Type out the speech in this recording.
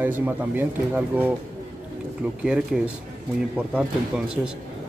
Décima también, que es algo que el club quiere, que es muy importante. Entonces,